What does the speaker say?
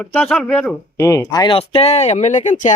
Sir పేరు. ఆయన వస్తే ఎమ్మెల్యే కింద.